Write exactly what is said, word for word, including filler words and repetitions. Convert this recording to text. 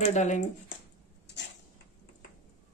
डालेंगे।